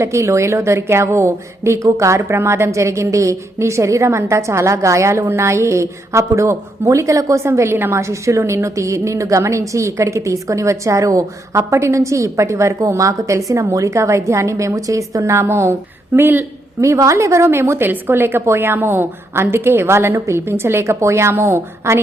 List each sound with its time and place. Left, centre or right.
0.0 s a woman's voice: right
16.8 s a woman's voice: right